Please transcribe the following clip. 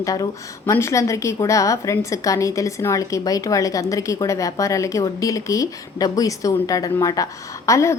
ఉంటారు. మనుషులందరికీ కూడా ఫ్రెండ్స్కి కానీ తెలిసిన వాళ్ళకి బయట వాళ్ళకి అందరికీ కూడా వ్యాపారాలకి వడ్డీలకి డబ్బు ఇస్తూ ఉంటాడనమాట. అలాగా.